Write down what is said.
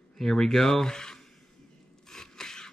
Here we go.